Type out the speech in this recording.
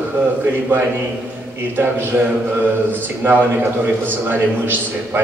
Колебаний и также сигналами, которые посылали мышцы.